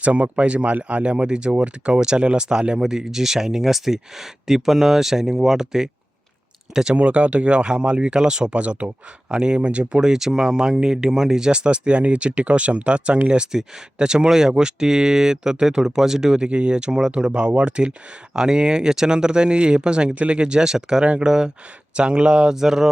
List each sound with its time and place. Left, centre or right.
0.0 s speech: right; by 5.9 s centre
6.9 s speech: right
8.5 s speech: right
9.3 s speech: right
10.1 s speech: centre; by 13.4 s right
13.4 s speech: centre
22.5 s speech: centre